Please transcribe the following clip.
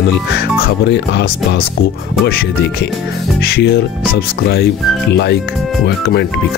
खबरें आसपास को अवश्य देखें। Share, subscribe, like व कमेंट भी।